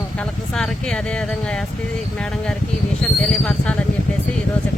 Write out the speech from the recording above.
Collector సార్కి, అదేవిధంగా SP madam గారికి ఈ విషయం తెలియపరచాలని చెప్పేసి ఈరోజు.